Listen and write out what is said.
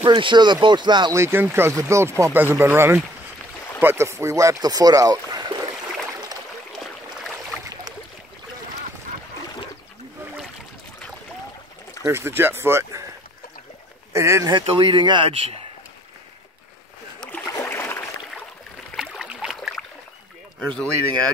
Pretty sure the boat's not leaking because the bilge pump hasn't been running, but we wiped the foot out. Here's the jet foot. It didn't hit the leading edge. There's the leading edge.